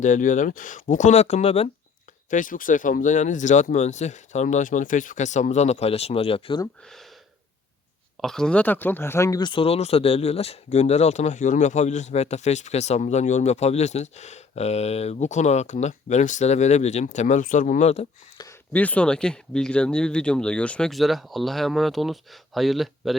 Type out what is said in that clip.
Değerli üyelerimiz. Bu konu hakkında ben Facebook sayfamızdan, yani Ziraat Mühendisi Tarım Danışmanı Facebook hesabımızdan da paylaşımlar yapıyorum. Aklınıza takılan herhangi bir soru olursa değerli üyeler, gönderi altına yorum yapabilirsiniz veyahut da Facebook hesabımızdan yorum yapabilirsiniz. Bu konu hakkında benim sizlere verebileceğim temel hususlar bunlardı. Bir sonraki bilgilendirici bir videomuzda görüşmek üzere. Allah'a emanet olunuz. Hayırlı ve